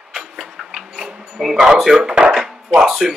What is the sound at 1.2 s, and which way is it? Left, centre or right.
Speech, centre.